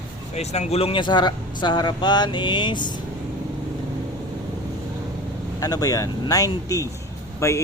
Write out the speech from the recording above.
Size ng gulong niya sa harapan is ano ba yan? 90 by